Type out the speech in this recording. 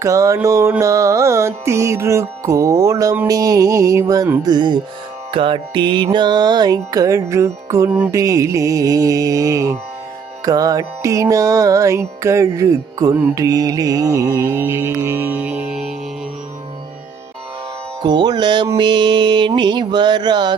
காணோனா திருக்கோலம் நீ வந்து காட்டினாய் கழுக்குன்றிலே, காட்டினாய் கழுக்குன்றிலே. கோலமேனி வரா.